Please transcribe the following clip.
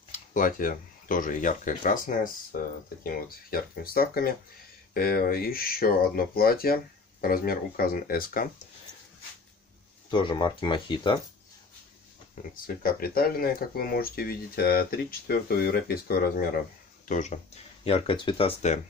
Платье тоже яркое красное, с такими вот яркими вставками. Еще одно платье, размер указан S. Тоже марки Мохито. Слегка приталенное, как вы можете видеть. 3/4 европейского размера. Тоже яркое, цветастое.